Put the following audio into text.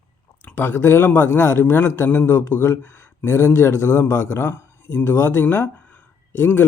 பக்கத்துலலாம் பார்த்திங்கன்னா அருமையான தென்னந்தோப்புகள் நிறைஞ்ச இடத்துல தான் பார்க்குறோம். இந்த பார்த்திங்கன்னா எங்கள்.